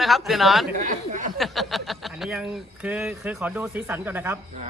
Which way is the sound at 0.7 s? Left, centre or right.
Right.